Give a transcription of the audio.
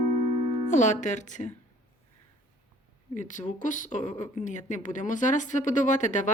Ла терція. Від звуку. Ні, не будемо зараз це будувати. Давай.